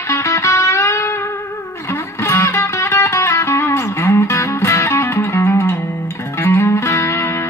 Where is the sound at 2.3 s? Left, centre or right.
Left.